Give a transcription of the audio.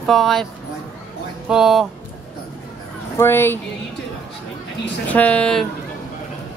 5, 4, 3, 2.